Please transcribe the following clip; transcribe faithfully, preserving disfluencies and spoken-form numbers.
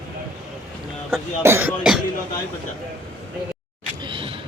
પછી આપણે વાળી લો તો આવી પચાસ.